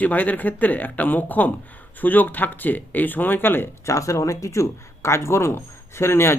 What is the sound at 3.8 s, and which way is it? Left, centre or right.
Speech, left.